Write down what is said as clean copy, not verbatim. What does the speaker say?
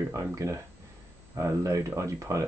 I'm going to load ArduPilot